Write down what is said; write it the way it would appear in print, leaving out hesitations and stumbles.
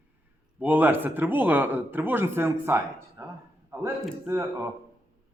Бо alert — це тривога, тривожність — це anxiety. Да? Алертність — це